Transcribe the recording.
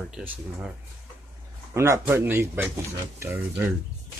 I guess not. I'm not putting these babies up though. They're